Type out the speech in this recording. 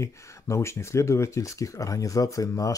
Научно-исследовательских организаций.